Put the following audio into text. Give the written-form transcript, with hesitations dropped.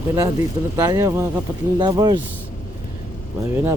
Okay na, dito na tayo mga kapatid lovers. Bye na.